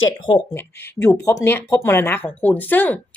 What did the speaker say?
76เนี่ยอยู่ภพเนี้ยภพมรณะของคุณ ซึ่ง